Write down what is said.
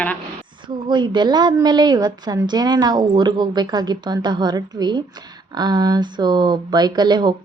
So ಇದೆಲ್ಲ ಆದಮೇಲೆ ಇವತ್ತು ಸಂಜೆನೇ ನಾವು ಊರಿಗೆ ಹೋಗಬೇಕಾಗಿತ್ತು ಅಂತ ಹೊರಟ್ವಿ. ಸೊ ಬೈಕಲ್ಲೇ ಹೋಗ್ತಾ.